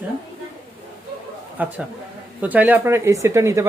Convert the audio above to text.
আচ্ছা, তো চাইলে আপনারা এই সেটটা নিতে পারেন।